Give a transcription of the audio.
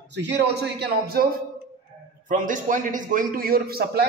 So here also you can observe from this point it is going to your supply.